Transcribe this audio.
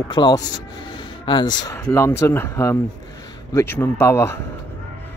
Classed as London, Richmond Borough.